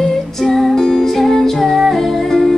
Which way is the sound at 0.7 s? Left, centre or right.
Centre.